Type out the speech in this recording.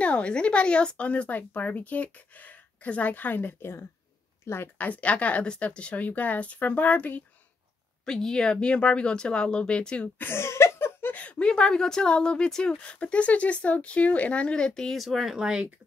No, is anybody else on this like Barbie kick? Because I kind of am. Like, I got other stuff to show you guys from Barbie. But yeah, me and Barbie gonna chill out a little bit too. Me and Barbie gonna chill out a little bit too. But this is just so cute. And I knew that these weren't like